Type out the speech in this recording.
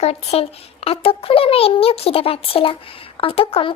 করছেন? এতক্ষণ আমার এমনিও খিদে পাচ্ছিল, অত কম।